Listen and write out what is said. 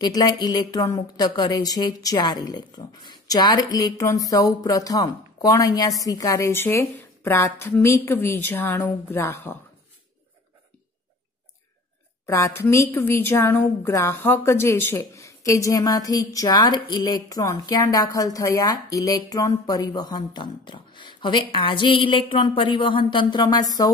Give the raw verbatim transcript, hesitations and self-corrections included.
કેટલા ઇલેક્ટ્રોન મુક્ત કરે છે? ચાર ઇલેક્ટ્રોન. ચાર ઇલેક્ટ્રોન સૌ પ્રથમ કોણ અહીંયા સ્વીકારે છે? પ્રાથમિક વીજાણુ ગ્રાહક. પ્રાથમિક વીજાણુ ગ્રાહક જે છે કે જેમાંથી ચાર ઇલેક્ટ્રોન ક્યાં દાખલ થયા? ઇલેક્ટ્રોન પરિવહન તંત્ર. હવે આજે ઇલેક્ટ્રોન પરિવહન તંત્રમાં સૌ